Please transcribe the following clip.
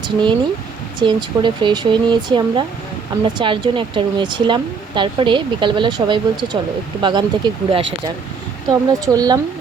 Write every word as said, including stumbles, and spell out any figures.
নিয়ে নিই, চেঞ্জ করে ফ্রেশ হয়ে নিয়েছি আমরা। আমরা চারজন একটা রুমে ছিলাম। তারপরে বিকালবেলা সবাই বলছে চলো একটু বাগান থেকে ঘুরে আসা যাক। তো আমরা চললাম।